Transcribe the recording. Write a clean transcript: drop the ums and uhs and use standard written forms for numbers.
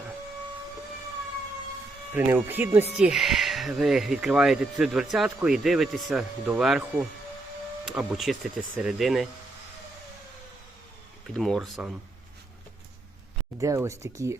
При необхідності ви відкриваєте цю дверцятку і дивитеся доверху або чистите з середини підмор сам. Де ось такі.